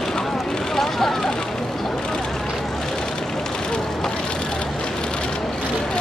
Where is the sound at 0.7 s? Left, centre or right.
Centre.